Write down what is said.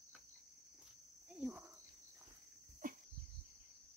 哎呦。